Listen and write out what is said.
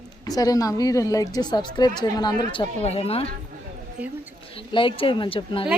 సరే, నా వీడియోని లైక్ చేసి సబ్స్క్రైబ్ చేయమని అందరికి చెప్పవా హేమా? లైక్ చేయమని చెప్పు నా.